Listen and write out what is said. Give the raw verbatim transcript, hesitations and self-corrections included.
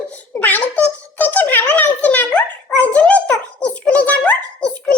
বাড়িতে থেকে ভালো লাগছে না গো, ওই জন্যই তো স্কুলে যাব। স্কুলে।